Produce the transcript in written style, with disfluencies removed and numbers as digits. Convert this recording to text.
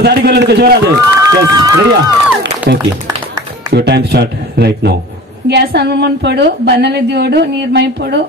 ದಾರಿಗೆ ಜೋರಾದ. S, ರೆಡಿಯಾ? Okay, your time start right now. Gas on ಮನ್ಪೊಡು, ಬನ್ನಲೆ ದಿಯೋಡು, ನೀರ್ ಮೈಪೊಡು.